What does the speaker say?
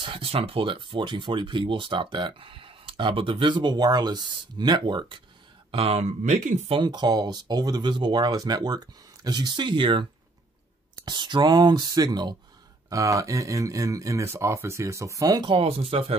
It's trying to pull that 1440p. We'll stop that. But the Visible Wireless Network, making phone calls over the Visible Wireless Network, as you see here, strong signal in this office here. So phone calls and stuff.